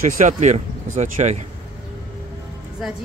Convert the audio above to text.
60 лир за чай. За.